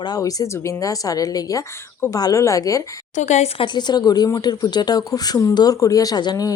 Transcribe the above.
করা হয়েছে জুবিন দা স্যারের লেগিয়া, খুব ভালো লাগে। তো গাইস, কাটলিছড়া গড়িয়া মঠের পূজাটাও খুব সুন্দর করিয়া সাজানো।